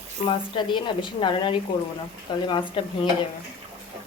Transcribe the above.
মাছটা দিয়ে না বেশি নাড়ানাড়ি করবো না, তাহলে মাছটা ভেঙে যাবে।